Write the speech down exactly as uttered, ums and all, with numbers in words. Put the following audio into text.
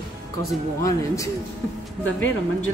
Cose buone, davvero mangerei.